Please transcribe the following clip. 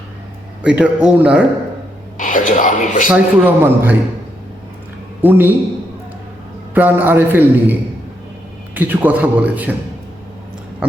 এটার ওনার একজন আর্মি সাইফুর রহমান ভাই, উনি প্রাণ আরএফএল নিয়ে কিছু কথা বলেছেন।